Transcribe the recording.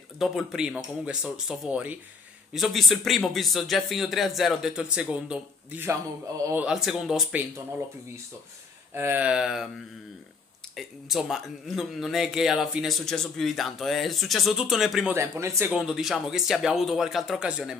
Dopo il primo, comunque sto fuori. Mi sono visto il primo, ho visto già finito 3-0, ho detto il secondo, diciamo, al secondo ho spento, non l'ho più visto. Insomma, non è che alla fine è successo più di tanto, è successo tutto nel primo tempo. Nel secondo, diciamo che sì, abbiamo avuto qualche altra occasione.